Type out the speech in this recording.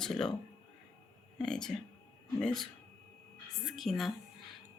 ছিল। এই যে বেশ স্কিনা।